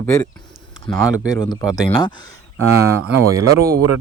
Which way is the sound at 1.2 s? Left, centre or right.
Centre.